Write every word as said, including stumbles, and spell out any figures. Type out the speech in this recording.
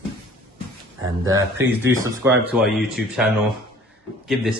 And uh, please do subscribe to our YouTube channel. Give this